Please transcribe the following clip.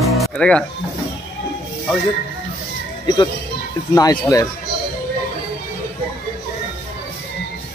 करेगा? How is it? It's nice place.